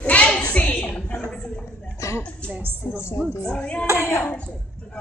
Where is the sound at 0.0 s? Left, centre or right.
Left.